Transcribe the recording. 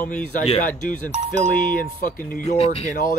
Homies. I got dudes in Philly and fucking New York and all.